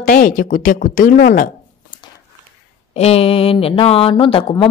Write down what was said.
teb ces kuv tias kuv twb luaj lawm. Es nim no hnub ntawd kuv mob.